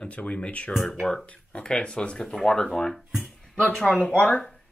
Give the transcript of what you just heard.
Until we made sure it worked. Okay, so let's get the water going. Now turn on the water.